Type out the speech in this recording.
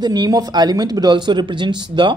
The name of element but also represents the